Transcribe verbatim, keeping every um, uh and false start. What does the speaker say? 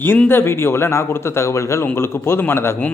இந்த வீடியோவில் நான் கொடுத்த தகவல்கள் உங்களுக்கு போதுமானதாகவும்.